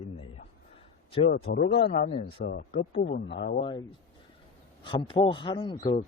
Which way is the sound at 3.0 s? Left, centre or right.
Left.